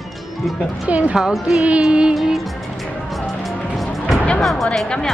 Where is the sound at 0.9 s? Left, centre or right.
Right.